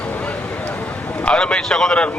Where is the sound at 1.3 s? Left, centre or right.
Centre.